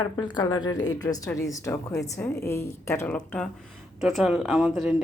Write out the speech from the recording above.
Purple কালারের এই ড্রেসটা রিস্টক হয়েছে। এই ক্যাটালগটা টোটাল আমাদের।